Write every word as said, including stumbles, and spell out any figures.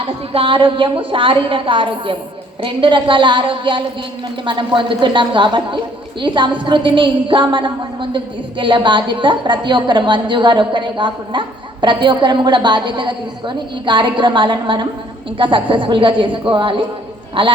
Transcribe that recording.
మానసిక ఆరోగ్యము, శారీరక ఆరోగ్యము, రెండు రకాల ఆరోగ్యాలు దీని నుండి మనం పొందుతున్నాం. కాబట్టి ఈ సంస్కృతిని ఇంకా మనం ముందుకు తీసుకెళ్లే బాధ్యత ప్రతి ఒక్కరు, మంజు గారు ఒక్కరే కాకుండా ప్రతి ఒక్కరం కూడా బాధ్యతగా తీసుకొని ఈ కార్యక్రమాలను మనం ఇంకా సక్సెస్ఫుల్గా చేసుకోవాలి. అలా.